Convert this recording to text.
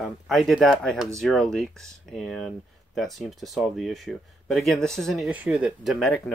I did that. I have zero leaks, and that seems to solve the issue. But again, this is an issue that Dometic